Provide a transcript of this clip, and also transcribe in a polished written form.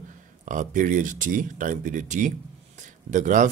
period t, time period t. The graph